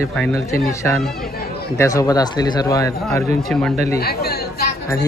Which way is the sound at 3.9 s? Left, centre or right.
Left.